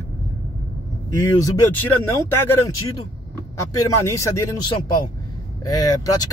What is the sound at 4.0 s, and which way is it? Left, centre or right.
Speech, centre.